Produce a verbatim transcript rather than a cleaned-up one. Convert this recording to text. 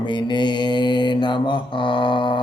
నమః.